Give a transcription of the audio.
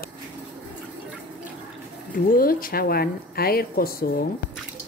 2 cawan air kosong.